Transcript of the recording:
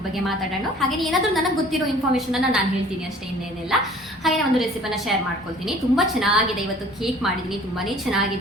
ಬಗ್ಗೆ ಮಾತಾಡೋಣ. ಹಾಗೆ ಏನಾದರೂ ನನಗೆ ಗೊತ್ತಿರೋ ಇನ್ಫಾರ್ಮೇಷನ್ ಅನ್ನ ನಾನು ಹೇಳ್ತೀನಿ ಅಷ್ಟೇ, ಇನ್ನೇನಿಲ್ಲ. ಹಾಗೆ ಒಂದು ರೆಸಿಪಿನ ಶೇರ್ ಮಾಡ್ಕೊಳ್ತೀನಿ. ತುಂಬಾ ಚೆನ್ನಾಗಿದೆ. ಇವತ್ತು ಕೇಕ್ ಮಾಡಿದ್ದೀನಿ, ತುಂಬಾನೇ ಚೆನ್ನಾಗಿದೆ.